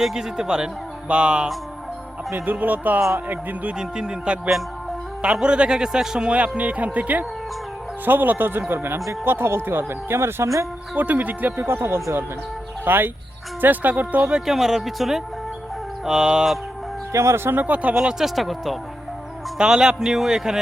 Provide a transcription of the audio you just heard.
এগিয়ে যেতে পারেন বা আপনি দুর্বলতা একদিন, দুই দিন, তিন দিন থাকবেন, তারপরে দেখা গেছে এক সময় আপনি এখান থেকে সফলতা অর্জন করবেন, আপনি কথা বলতে পারবেন ক্যামেরার সামনে, অটোমেটিকলি আপনি কথা বলতে পারবেন। তাই চেষ্টা করতে হবে ক্যামেরার পিছনে, ক্যামেরার সামনে কথা বলার চেষ্টা করতে হবে, তাহলে আপনিও এখানে।